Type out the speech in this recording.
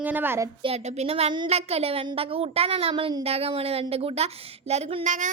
ഇങ്ങനെ വരട്ടുക കേട്ടോ. പിന്നെ വെണ്ടക്കല്ലേ, വെണ്ടക്ക കൂട്ടാനാണ് നമ്മൾ ഉണ്ടാക്കാൻ പോണത്. വെണ്ടക്ക കൂട്ടാൻ എല്ലാവർക്കും ഉണ്ടാക്കാൻ.